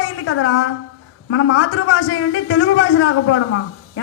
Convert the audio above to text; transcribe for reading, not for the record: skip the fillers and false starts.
అయింది కదరా. మన మాతృభాష అయి ఉండి తెలుగు భాష రాకపోవడమా?